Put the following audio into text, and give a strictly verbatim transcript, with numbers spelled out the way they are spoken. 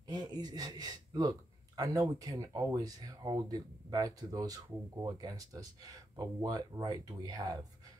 And it's, it's, look, I know we can always hold it back to those who go against us, but what right do we have?